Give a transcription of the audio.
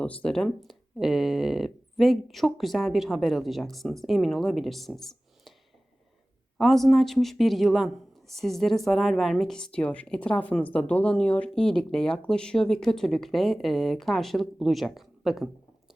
Dostlarım. Ve çok güzel bir haber alacaksınız. Emin olabilirsiniz. Ağzını açmış bir yılan sizlere zarar vermek istiyor. Etrafınızda dolanıyor, iyilikle yaklaşıyor ve kötülükle karşılık bulacak. Bakın.